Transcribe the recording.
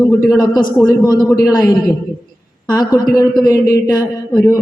കുട്ടികളൊക്കെ സ്കൂളിൽ പോകുന്ന കുട്ടികളായിരിക്കും. ആ കുട്ടികൾക്ക് വേണ്ടിയിട്ട് ഒരു